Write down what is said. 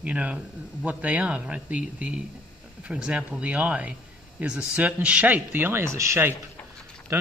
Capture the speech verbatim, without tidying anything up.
You know, what they are, right? The, the, for example, the eye is a certain shape. The eye is a shape. Don't